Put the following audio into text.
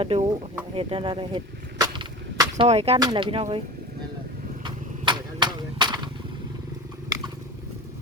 ดุเฮ็ดนั่นล่ะเฮ็ด ซอยกันนั่นแหละพี่น้องเอ้ย นั่นแหละ ช่วยกันพี่น้องเอ้ย